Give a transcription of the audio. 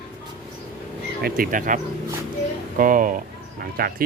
ไม่ติดนะครับ ก็หลังจากที่